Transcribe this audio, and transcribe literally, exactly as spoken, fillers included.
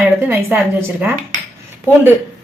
எடுத்து நைஸாக அரிஞ்சு வச்சுருக்கேன். பூண்டு.